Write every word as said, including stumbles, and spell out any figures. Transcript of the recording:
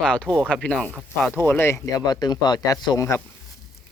ฝ่าวโทรครับพี่น้องครับฝ่าวโทรเลยเดี๋ยวบ่าวตึงฝ่าวจัดส่งครับ